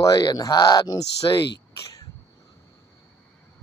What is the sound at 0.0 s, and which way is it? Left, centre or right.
Speech, left.